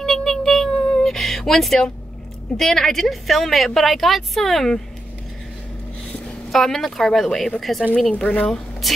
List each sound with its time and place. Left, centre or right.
0.0 s child singing: centre
2.5 s a woman's voice: centre
6.5 s a woman's voice: centre
8.2 s speech: left
8.8 s speech: centre